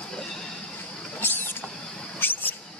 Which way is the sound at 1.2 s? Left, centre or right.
Left.